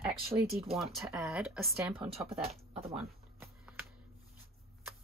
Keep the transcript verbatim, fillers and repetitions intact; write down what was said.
Actually did want to add a stamp on top of that other one.